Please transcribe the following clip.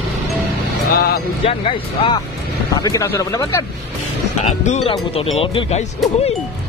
Hujan guys. Tapi kita sudah mendapatkan satu rambut ondel-ondel guys. Uhuy.